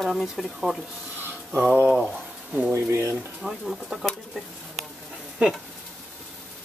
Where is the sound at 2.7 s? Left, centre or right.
Right.